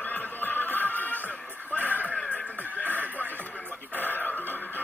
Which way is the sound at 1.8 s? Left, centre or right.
Right.